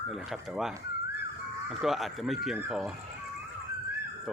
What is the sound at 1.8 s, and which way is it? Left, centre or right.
Speech, centre.